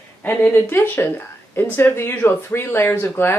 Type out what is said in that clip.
And in addition, instead of the usual 3 layers of glass,